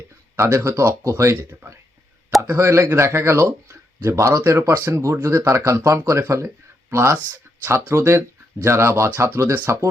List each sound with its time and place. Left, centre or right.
0.3 s speech: right